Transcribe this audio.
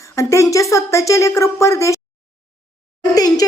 आणि त्यांचे स्वतःचे लेकरं परदेश, त्यांचे.